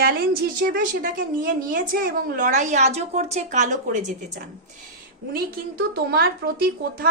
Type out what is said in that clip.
Challenge হিসেবে সেটাকে নিয়ে নিয়েছে এবং লড়াই আজও করছে, কালো করে যেতে চান। উনি কিন্তু তোমার প্রতি কোথাও।